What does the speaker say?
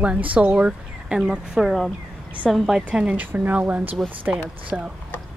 Lens Solar and look for 7x10 inch Fresnel lens with stand. So.